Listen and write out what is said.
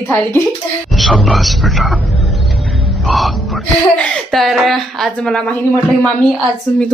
थाली की. शाबाश बेटा, बहुत बढ़िया. तर आज मला माहीने म्हटलं की मामी, आज मी.